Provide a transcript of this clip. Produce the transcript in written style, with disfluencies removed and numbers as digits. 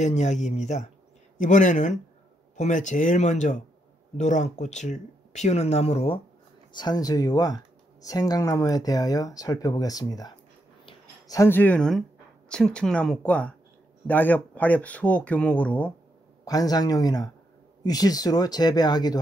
이야기입니다. 이번에는 봄에 제일 먼저 노란 꽃을 피우는 나무로 산수유와 생강나무에 대하여 살펴보겠습니다. 산수유는 층층나무과 낙엽 화렵 소교목으로 관상용이나 유실수로 재배하기도